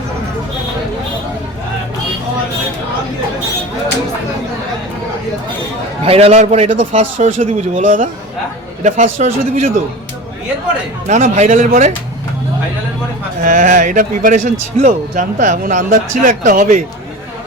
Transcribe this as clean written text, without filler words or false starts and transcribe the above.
Viral হওয়ার পরে এটা তো ফার্স্ট সরস্বতী পুজো, বলো দাদা? এটা ফার্স্ট সরস্বতী পুজো তো? বিয়ের পরে? না না, ভাইরালের পরে। ভাইরালের পরে। হ্যাঁ, এটা প্রিপারেশন ছিল, জানতা, এমন আন্দাজ ছিল একটা হবে।